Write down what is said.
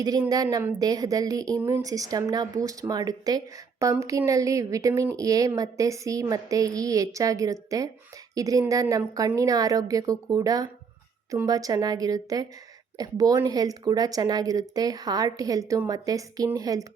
ಇದರಿಂದ ನಮ್ಮ ದೇಹದಲ್ಲಿ ಇಮ್ಯೂನ್ ಸಿಸ್ಟಮ್ನ ಬೂಸ್ಟ್ ಮಾಡುತ್ತೆ. ಪಂಪ್ಕಿನಲ್ಲಿ ವಿಟಮಿನ್ ಎ ಮತ್ತು ಸಿ ಮತ್ತು ಇ ಹೆಚ್ಚಾಗಿರುತ್ತೆ. ಇದರಿಂದ ನಮ್ಮ ಕಣ್ಣಿನ ಆರೋಗ್ಯಕ್ಕೂ ಕೂಡ ತುಂಬ ಚೆನ್ನಾಗಿರುತ್ತೆ. ಬೋನ್ ಹೆಲ್ತ್ ಕೂಡ ಚೆನ್ನಾಗಿರುತ್ತೆ. ಹಾರ್ಟ್ ಹೆಲ್ತು ಮತ್ತು ಸ್ಕಿನ್ ಹೆಲ್ತ್.